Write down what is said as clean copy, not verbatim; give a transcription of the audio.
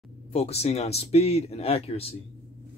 Focusing on speed and accuracy.